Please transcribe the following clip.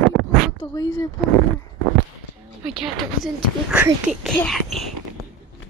Pull out the laser pointer. My cat turns into a cricket cat.